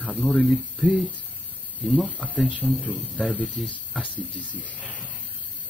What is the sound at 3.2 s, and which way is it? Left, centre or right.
Speech, right.